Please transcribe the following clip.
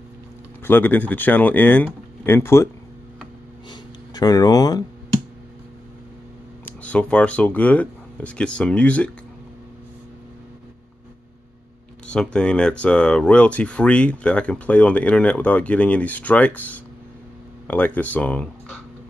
Plug it into the channel in input. Turn it on. So far, so good. Let's get some music. Something that's royalty free that I can play on the internet without getting any strikes. I like this song.